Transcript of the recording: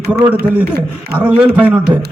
కుర్రోడు తెలియదు, 60 ఏళ్ళు పైన ఉంటాయి.